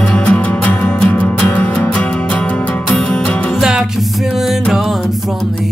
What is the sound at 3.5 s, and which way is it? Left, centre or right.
Music, centre.